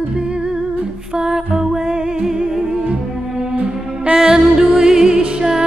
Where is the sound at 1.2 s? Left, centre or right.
Centre.